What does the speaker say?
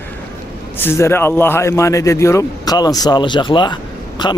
Sizlere Allah'a emanet ediyorum. Kalın sağlıcakla.